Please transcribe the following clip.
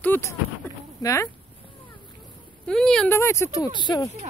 Тут, да? Ну не, ну давайте тут, все.